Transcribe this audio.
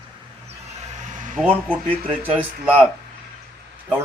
2 कोटी 43 लाख.